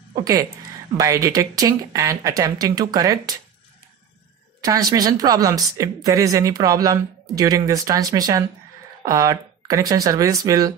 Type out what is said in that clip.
Okay, by detecting and attempting to correct transmission problems. If there is any problem during this transmission, connection service will